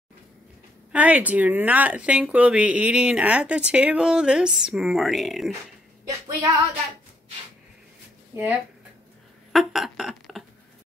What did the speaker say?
I do not think we'll be eating at the table this morning. Yep, we got all that. Yep.